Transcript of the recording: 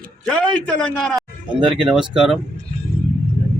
జై తెలంగాణ. అందరికీ నమస్కారం.